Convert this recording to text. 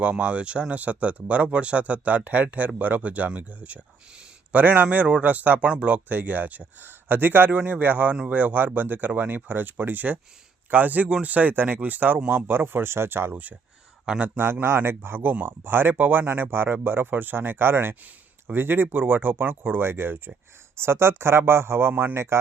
કરવામાં આવે છે અને સતત બરફવર્ષા થતાં ઠેર ઠેર બરફ જામી ગયો છે. પરિણામે રોડ રસ્તા પણ બ્લોક થઈ ગયા છે. અધિકારીઓને વાહન વ્યવહાર બંધ કરવાની ફરજ પડી છે. કાઝીગુંડ સહિત અનેક વિસ્તારોમાં બરફવર્ષા ચાલુ છે. અનંતનાગના અનેક ભાગોમાં ભારે પવન અને ભારે બરફવર્ષાને કારણે વીજળી પુરવઠો પણ ખોરવાઈ ગયો છે. સતત ખરાબ હવામાનને કારણે.